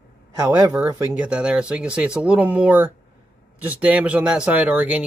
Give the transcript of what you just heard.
However, if we can get that there, so you can see it's a little more just damage on that side, or again, you